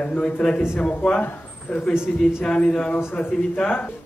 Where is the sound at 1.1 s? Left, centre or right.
Left.